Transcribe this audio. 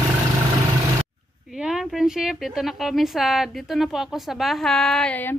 Ayan, friendship, dito na po ako sa bahay. Ayan.